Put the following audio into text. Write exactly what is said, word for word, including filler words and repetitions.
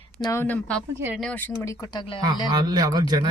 ನಾವು ನಮ್ಮ ಪಾಪುಗೆ ಎರಡನೇ ವರ್ಷದ ಮುಡಿ ಕೊಟ್ಟಾಗ್ಲೇ ಅಲ್ಲೇ. ಅಲ್ಲಿ ಅವಾಗ ಜನ.